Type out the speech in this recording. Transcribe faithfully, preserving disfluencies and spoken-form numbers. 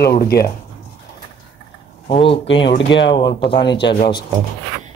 उड़ गया, वो कहीं उड़ गया और पता नहीं चल रहा उसका।